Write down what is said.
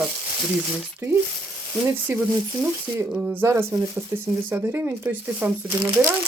Різних стоїть. Вони всі в одну ціну, всі, зараз вони по 170 гривень, тобто ти сам собі набираєш.